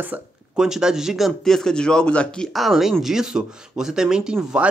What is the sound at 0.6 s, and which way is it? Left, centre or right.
Speech, centre.